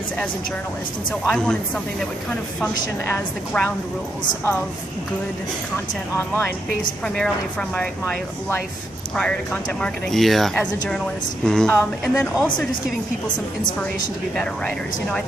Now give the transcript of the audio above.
As a journalist, and so I wanted something that would kind of function as the ground rules of good content online, based primarily from my life prior to content marketing as a journalist. And then also just giving people some inspiration to be better writers. You know, I